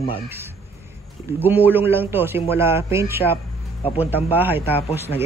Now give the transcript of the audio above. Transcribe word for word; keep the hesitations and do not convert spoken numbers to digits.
Mags. Gumulong lang to simula paint shop papuntang bahay, tapos nag